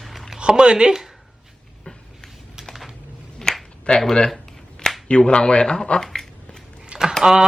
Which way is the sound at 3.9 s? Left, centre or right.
Left.